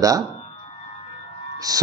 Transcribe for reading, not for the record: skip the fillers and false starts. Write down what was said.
Da.